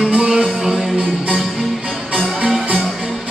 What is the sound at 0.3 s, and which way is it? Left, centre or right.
Music, centre.